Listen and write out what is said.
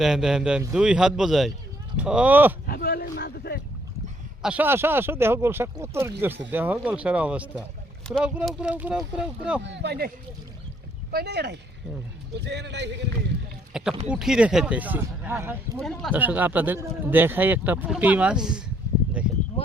দেখেন দেখেন দেখেন, দুই হাত বোঝাই। ও আসো আসো আসো, দেহ গোলসা কত করছে, দেহ গোলসার অবস্থা। কুড়াও কুড়াও কুড়াও কুড়াও কুড়াও কুড়াও। একটা পুঁটি দেখাইতেছি দর্শক, আপনাদের দেখাই একটা পুঁটি মাছ। দেখেন।